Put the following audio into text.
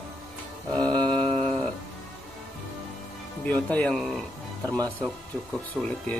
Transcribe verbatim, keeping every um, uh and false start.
Eh, biota yang termasuk cukup sulit ya.